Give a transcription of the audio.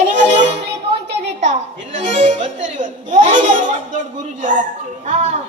ಹೋಗ್ಲಿಕ್ಕೆ ಉಂಟದಿತ್ತ? ಇಲ್ಲ, ಬರ್ತಾರೆ ಇವತ್ತು. ದೊಡ್ಡ ದೊಡ್ಡ ಗುರುಜಿ ಅಲ್ಲ. ಹಾ.